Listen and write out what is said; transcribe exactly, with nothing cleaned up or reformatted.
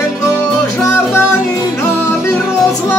Lo jardinino li.